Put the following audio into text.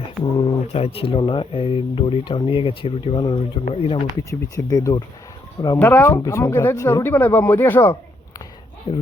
চাইছিল না, এই দড়িটাও নিয়ে গেছে রুটি বানানোর জন্য। এরা আমার পিছিয়ে পিছিয়ে দে দৌড়, ওরা আমার পিছন পিছন দাঁড়াও, আম্মুকে যাচ্ছে। রুটি বানাইবো, আম্মু এদিকে এসো।